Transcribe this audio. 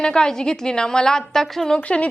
काळजी घेतली ना, मला आत्ता क्षणोक्षणी.